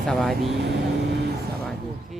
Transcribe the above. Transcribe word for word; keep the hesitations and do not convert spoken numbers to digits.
สบายดี สบายดี